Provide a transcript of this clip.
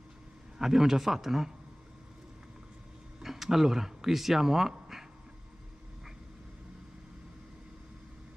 Abbiamo già fatto, no? Allora, qui siamo a